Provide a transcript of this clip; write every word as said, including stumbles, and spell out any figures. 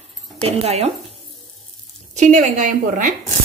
பெருங்காயம், சின்ன வெங்காயம் போடுறேன்.